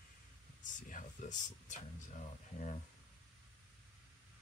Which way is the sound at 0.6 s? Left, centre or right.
Left.